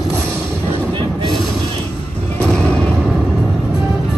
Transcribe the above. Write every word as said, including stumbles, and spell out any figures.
First M K of the night.